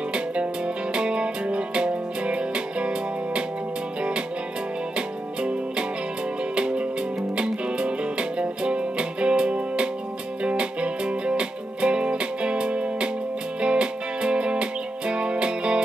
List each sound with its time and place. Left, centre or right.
0.9 s music: right
4.9 s music: right